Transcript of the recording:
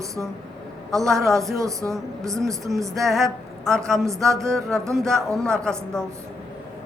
Olsun. Allah razı olsun. Bizim üstümüzde hep arkamızdadır. Rabbim de onun arkasında olsun.